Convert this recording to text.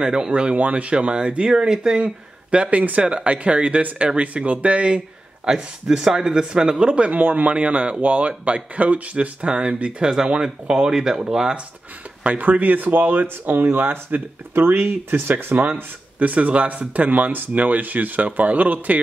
I don't really want to show my ID or anything. That being said, I carry this every single day. I decided to spend a little bit more money on a wallet by Coach this time because I wanted quality that would last. My previous wallets only lasted 3 to 6 months. This has lasted 10 months, no issues so far. A little tear.